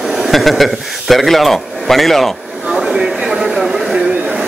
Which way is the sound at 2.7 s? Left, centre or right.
Centre.